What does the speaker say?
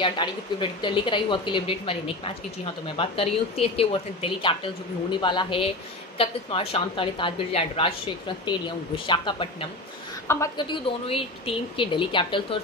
लेकर आई हूँ आपके लिए अपडेट हमारे नेक्स्ट मैच की। जी हाँ, तो मैं बात कर रही हूँ CSK versus Delhi Capitals, जो कि होने वाला है 31 मार्च शाम 7:30 बजे एट राजशेखर स्टेडियम विशाखापट्टनम। अब बात करती हूँ दोनों ही टीम के दिल्ली कैपिटल्स और